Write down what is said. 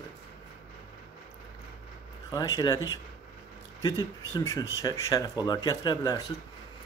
Xahiş elədik. Dedi, bizim üçün şərəf olar, gətirə bilərsiniz.